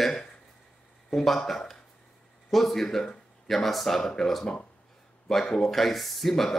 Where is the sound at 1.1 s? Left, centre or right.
Centre.